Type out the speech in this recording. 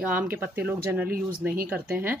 आम के पत्ते लोग जनरली यूज़ नहीं करते हैं।